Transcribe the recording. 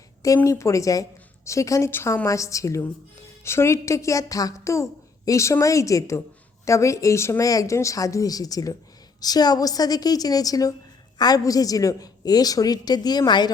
তেমনি পড়ে যায়। সেখানে 6 মাস ছিলুম। শরীরটা কি আর থাকতো? এই সময়ই যেত। তবে এই সময় একজন সাধু এসেছিল, সে অবস্থা দেখেই চিনেছিল আর বুঝেছিল এ শরীরটা দিয়ে মায়ের।